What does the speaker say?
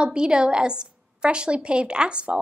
Albedo as freshly paved asphalt.